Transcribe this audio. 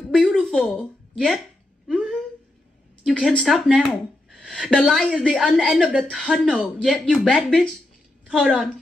Beautiful. Yet, you can't stop now. The light is the end of the tunnel. Yet, you bad bitch. Hold on.